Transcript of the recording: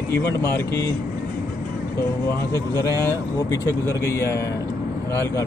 Event marquee, तो वहाँ से गुजर रहे हैं, वो पीछे गुजर गई है रॉयल गार्डन।